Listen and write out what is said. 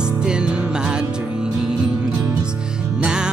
In my dreams. Now.